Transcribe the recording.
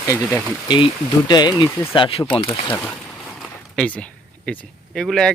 এই যে দেখেন, এই দুটায় নিচে 450 টাকা। এই যে এগুলো।